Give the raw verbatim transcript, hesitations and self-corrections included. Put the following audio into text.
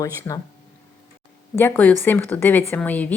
Точно. Дякую всім, хто дивиться мої відео.